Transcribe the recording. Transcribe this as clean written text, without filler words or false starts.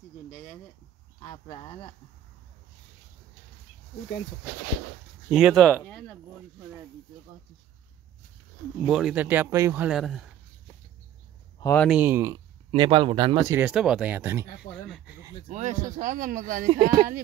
झुन्डाइरहेको आप्रा आएर। यो त बोडी त ट्याप्पै फलेर अनि नेपाल भुटानमा छिरे जस्तो भयो त यहाँ त नि। यस्तो छ म त अनि खालि।